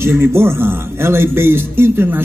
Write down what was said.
Jimmy Borja, LA-based international.